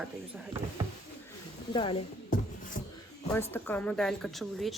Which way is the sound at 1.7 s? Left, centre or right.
Centre.